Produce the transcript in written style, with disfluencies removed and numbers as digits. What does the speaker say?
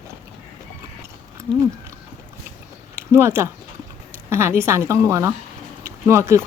นัวจ้ะ อาหารอีสานนี่ต้องนัวเนาะ นัวคือ